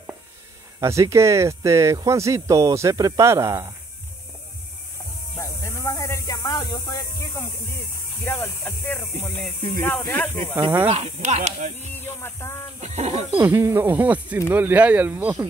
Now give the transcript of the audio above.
Así que, Juancito se prepara. Va, usted me va a hacer el llamado, yo estoy aquí como que tirado al perro, como necesitado de algo. ¿Va? Ajá. Aquí yo matando. No, si no le hay al mono.